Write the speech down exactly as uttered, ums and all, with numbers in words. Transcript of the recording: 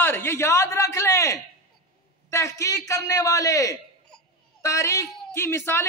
ये याद रख लें, तहकीक करने वाले, तारीख की मिसालें।